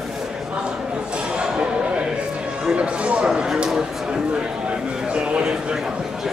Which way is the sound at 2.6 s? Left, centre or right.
Right.